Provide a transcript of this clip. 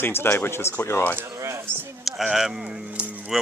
Seen today which has caught your eye? Well,